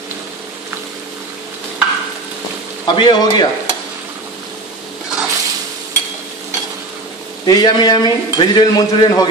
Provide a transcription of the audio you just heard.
अब ये हो गया, ये yummy yummy vegetable Manchurian हो गया।